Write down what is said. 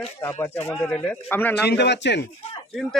Staff আছে আমাদের রেলের। আপনার নাম? চিনতে পারছেন? চিনতে।